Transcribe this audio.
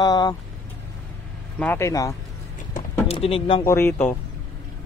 Makina, yung tinignan ko rito.